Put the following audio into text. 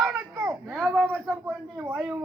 தேவவசம் பொருந்திய வாயு.